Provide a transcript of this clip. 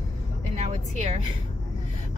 And now it's here.